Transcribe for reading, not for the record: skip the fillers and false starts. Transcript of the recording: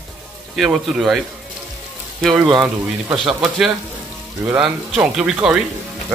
Here what to do, right? Here what we gonna do. We need pressure pot here. We gonna chunk the curry.